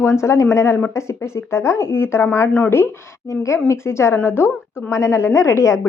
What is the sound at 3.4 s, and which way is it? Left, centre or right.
Speech, left.